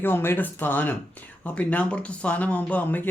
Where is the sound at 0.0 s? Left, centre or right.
Left.